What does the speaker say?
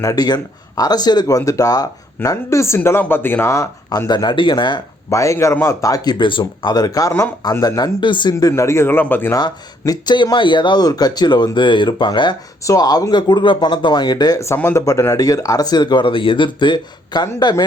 நடிகன் அரசியலுக்கு வந்துட்டா நண்டு சிண்டெல்லாம் பார்த்தீங்கன்னா அந்த நடிகனை பயங்கரமாக தாக்கி பேசும். அதற்கு காரணம் அந்த நண்டு சிண்டு நடிகர்கள்லாம் பார்த்தீங்கன்னா நிச்சயமாக ஏதாவது ஒரு கட்சியில் வந்து இருப்பாங்க. ஸோ அவங்க கொடுக்குற பணத்தை வாங்கிட்டு சம்மந்தப்பட்ட நடிகர் அரசியலுக்கு வர்றதை எதிர்த்து கண்ட.